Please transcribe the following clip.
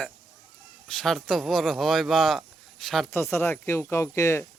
স্বার্থপর হয় বা স্বার্থ ছাড়া কেউ কাউকে।